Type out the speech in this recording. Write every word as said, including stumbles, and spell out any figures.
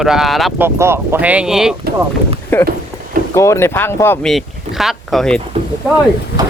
รารับบอกเกาะบ่แห้งอีก โกนในพังพร้อมอีกคักเขาเห็น ใช่.